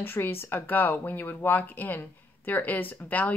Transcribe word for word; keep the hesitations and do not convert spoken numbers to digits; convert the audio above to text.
Centuries ago, when you would walk in, there is value.